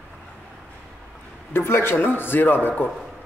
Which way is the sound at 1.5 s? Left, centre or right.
Left.